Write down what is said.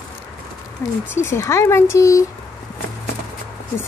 Runty, say hi, Runty.